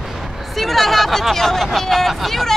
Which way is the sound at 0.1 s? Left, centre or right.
Centre.